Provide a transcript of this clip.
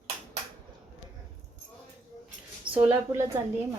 सोलापूरला चालली आहे.